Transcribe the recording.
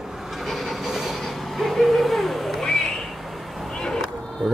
We're